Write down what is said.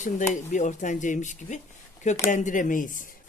Yaşında bir ortancaymış gibi köklendiremeyiz.